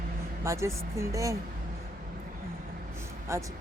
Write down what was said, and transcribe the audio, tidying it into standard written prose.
마제스티인데 아직.